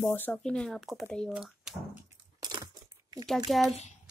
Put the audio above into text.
बहुत शौकीन है, आपको पता ही होगा। क्या क्या।